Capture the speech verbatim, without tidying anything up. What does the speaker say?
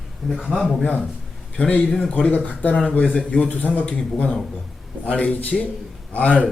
근데 가만 보면 변에 이르는 거리가 같다라는 거에서 이 두 삼각형이 뭐가 나올까? 알에이치, R.